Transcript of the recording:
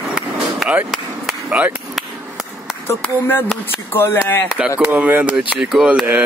Vai, vai. Tô comendo ticolé. Tá comendo ticolé.